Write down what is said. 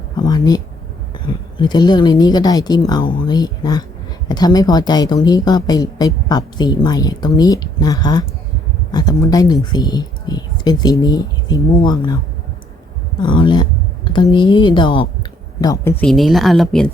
ประมาณนี้ หรือจะเลือกในนี้ก็ได้จิ้มเอานี่นะ แต่ถ้าไม่พอใจตรงนี้ก็ไปปรับสีใหม่ตรงนี้นะคะ สมมุติได้หนึ่งสีนี่เป็นสีนี้สีม่วงเนาะ เอาละตรงนี้ดอกเป็นสีนี้แล้วเราเปลี่ยน